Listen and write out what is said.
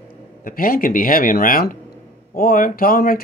The pan can be heavy and round, or tall and rectangular.